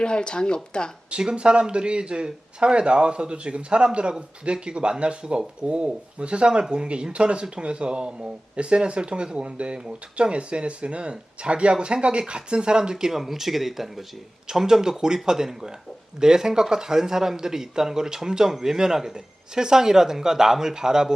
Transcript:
할 장이 없다. 지금 사람들이 이제 사회에 나와서도 지금 사람들하고 부대끼고 만날 수가 없고 뭐 세상을 보는 게 인터넷을 통해서 뭐 SNS를 통해서 보는데 뭐 특정 SNS는 자기하고 생각이 같은 사람들끼리만 뭉치게 돼 있다는 거지. 점점 더 고립화되는 거야. 내 생각과 다른 사람들이 있다는 거를 점점 외면하게 돼. 세상이라든가 남을 바라보는.